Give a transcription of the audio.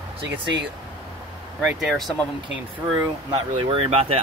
So you can see right there, some of them came through. I'm not really worried about that.